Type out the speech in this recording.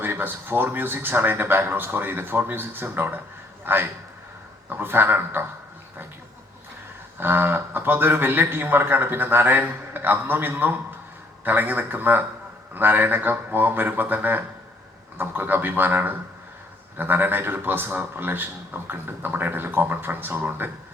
Very best. Four musics ആണ് അതിന്റെ background score ചെയ്തത്. ഫോർ മ്യൂസിക്സ് ഉണ്ടോ അവിടെ? ആയി, നമ്മൾ ഫാനാണ് കേട്ടോ. Thank you. അപ്പോൾ അതൊരു വലിയ ടീം വർക്കാണ്. പിന്നെ നാരായൺ അന്നും ഇന്നും തിളങ്ങി നിൽക്കുന്ന നാരായണൊക്കെ മുഖം വരുമ്പോൾ തന്നെ നമുക്കൊക്കെ അഭിമാനമാണ്. പിന്നെ നാരായണായിട്ടൊരു പേഴ്സണൽ റിലേഷൻ നമുക്കുണ്ട്, നമ്മുടെ ഇടയിൽ കോമൺ ഫ്രണ്ട്സ് ഉള്ളതുകൊണ്ട്.